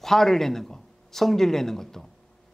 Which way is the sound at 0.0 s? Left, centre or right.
Centre.